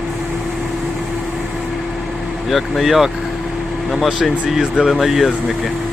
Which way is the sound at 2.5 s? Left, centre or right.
Centre.